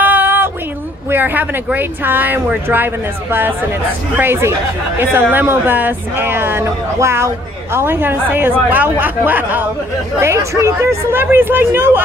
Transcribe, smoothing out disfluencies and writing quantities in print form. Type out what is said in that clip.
We are having a great time. We're driving this bus and it's crazy. It's a limo bus and wow, all I got to say is wow, wow, wow. They treat their celebrities like no